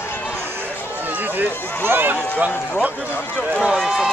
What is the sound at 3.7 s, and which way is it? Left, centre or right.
Speech, centre.